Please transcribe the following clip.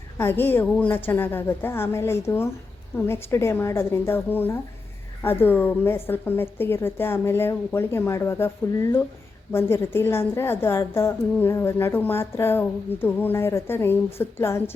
ಆಗಿ ಹೂರಣ ಚೆನ್ನಾಗಾಗುತ್ತೆ. ಆಮೇಲೆ ಇದು ನೆಕ್ಸ್ಟ್ ಡೇ ಮಾಡೋದ್ರಿಂದ ಹೂರಣ ಅದು ಸ್ವಲ್ಪ ಮೆತ್ತಗಿರುತ್ತೆ. ಆಮೇಲೆ ಹೋಳಿಗೆ ಮಾಡುವಾಗ ಫುಲ್ಲು ಬಂದಿರುತ್ತೆ. ಇಲ್ಲಾಂದರೆ ಅದು ಅರ್ಧ ನಡು ಮಾತ್ರ ಇದು ಹೂರಣ ಇರುತ್ತೆ, ಸುತ್ತಲೂ ಹಂಚು.